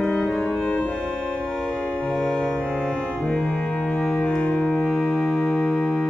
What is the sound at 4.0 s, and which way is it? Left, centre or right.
Music, centre.